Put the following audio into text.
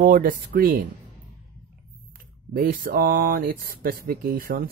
For the screen, based on its specifications,